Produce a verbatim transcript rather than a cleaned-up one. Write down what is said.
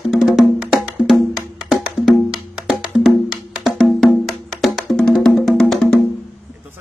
Entonces